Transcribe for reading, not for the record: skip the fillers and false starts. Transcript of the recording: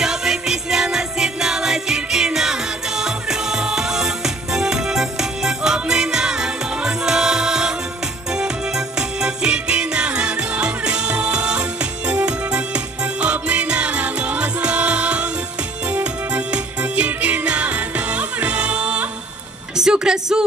Щоби пісня нас єднала тільки на добро, обминало зло, тільки на добро, обминало зло, тільки на добро. Всю красу.